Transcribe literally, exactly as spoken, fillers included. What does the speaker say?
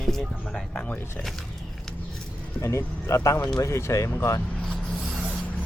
ไม่ได้ทำอะไรตั้งไว้เฉยๆอันนี้เราตั้งมันไว้เฉยๆมังกร